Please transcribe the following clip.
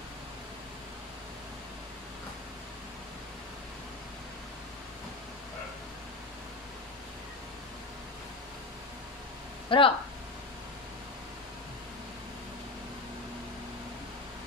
Ro.